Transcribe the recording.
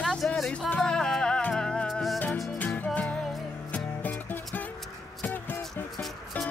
Satisfied. Satisfied.